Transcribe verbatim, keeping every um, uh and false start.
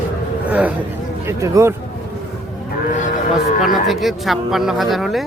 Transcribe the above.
একটু ঘুর। পঁচপান্ন থেকে ছাপ্পান্ন হাজার হলে।